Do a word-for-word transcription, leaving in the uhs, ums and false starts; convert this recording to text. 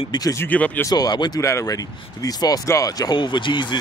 Because you give up your soul. I went through that already. To these false gods, Jehovah, Jesus.